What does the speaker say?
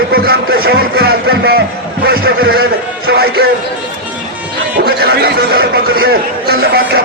প্রোগ্রামকে সফল করার জন্য কষ্ট করেছেন, সবাইকে উপজেলা ছাত্র দলের পক্ষ থেকে ধন্যবাদ।